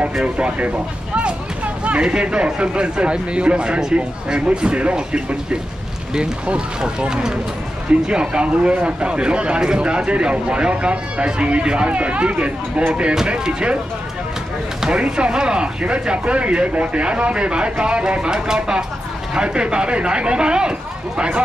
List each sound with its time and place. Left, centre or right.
0.2 s speech: right
13.3 s speech: right
14.8 s speech: centre